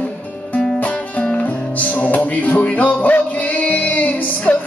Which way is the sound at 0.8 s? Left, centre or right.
Left.